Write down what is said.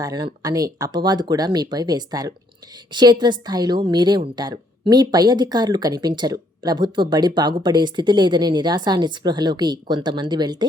కారణం అనే అపవాదు కూడా మీపై వేస్తారు. క్షేత్రస్థాయిలో మీరే ఉంటారు. మీ పై అధికారులు కనిపించరు. ప్రభుత్వ బడి బాగుపడే స్థితి లేదనే నిరాశా నిస్పృహలోకి కొంతమంది వెళ్తే.